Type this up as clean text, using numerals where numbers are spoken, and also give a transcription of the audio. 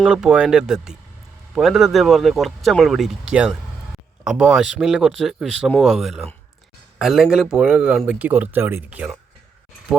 ഞങ്ങൾ പോയിന്റ് അടുത്തെത്തി. പോയിന്റ് അടുത്തെത്തിയപ്പോൾ പറഞ്ഞ് കുറച്ച് നമ്മളിവിടെ ഇരിക്കുകയാണ്. അപ്പോൾ അശ്മിനിൽ കുറച്ച് വിശ്രമമാകുമല്ലോ, അല്ലെങ്കിൽ പുഴ കാണുമ്പോൾ എനിക്ക് കുറച്ച് അവിടെ ഇരിക്കണം.